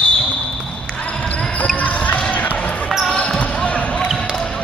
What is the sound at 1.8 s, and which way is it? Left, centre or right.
Basketball bounce, left.